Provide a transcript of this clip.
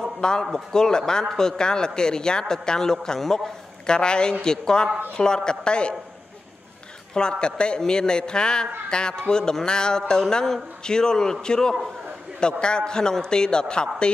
ដល់បុគ្គលដែលបានធ្វើកាលកិរិយាទៅកាន់លោកខាងមុខ ក្រែងជាគាត់ផ្លាត់កតិ។ ផ្លាត់កតិមានន័យថា ការធ្វើដំណើរទៅនឹងជ្រុលជ្រោះទៅកើតក្នុងទីដ៏ថោកទាប។